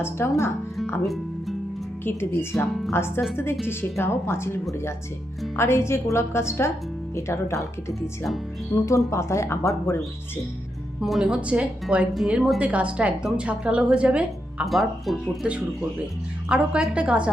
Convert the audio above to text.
গাছটাও না আমি কেটে দিয়েছিলাম, আস্তে আস্তে দেখছি সেটাও পাঁচিল ভরে যাচ্ছে। আর এই যে গোলাপ গাছটা, এটারও ডাল কেটে দিয়েছিলাম, নতুন পাতায় আবার ভরে উঠছে। মনে হচ্ছে কয়েকদিনের মধ্যে গাছটা একদম ঝাঁকড়ালো হয়ে যাবে, আবার ফুল ফুটতে শুরু করবে। আরও কয়েকটা গাছ।